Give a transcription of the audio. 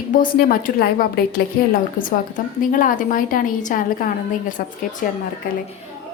Big ബോസിന്റെ മറ്റൊരു live അപ്ഡേറ്റിലേക്ക് എല്ലാവർക്കും സ്വാഗതം. നിങ്ങൾ ആദ്യമായിട്ടാണ് ഈ ചാനൽ കാണുന്നതെങ്കിൽ സബ്സ്ക്രൈബ് ചെയ്യാൻ മറക്കല്ലേ.